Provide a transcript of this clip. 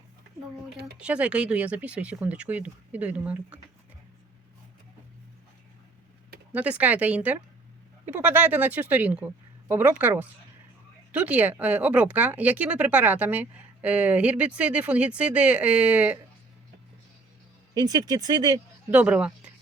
Бабуля. Сейчас, зайка, иду, я записываю, секундочку, иду. Иду, иду, моя рыбка. Натискаєте Enter і попадаєте на цю сторінку. Обробка роз. Тут є обробка, якими препаратами: гербіциди, фунгіциди, інсектициди, добрива.